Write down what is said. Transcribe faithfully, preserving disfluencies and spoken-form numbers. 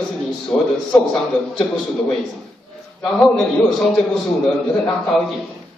是你所谓的受伤的最不舒服的位置。然后呢，你如果胸最不舒服呢，你就可以拉高一点。